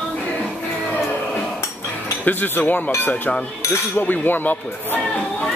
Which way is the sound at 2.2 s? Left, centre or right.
Left.